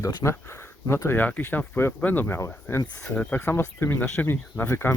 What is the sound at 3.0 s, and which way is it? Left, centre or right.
Speech, left.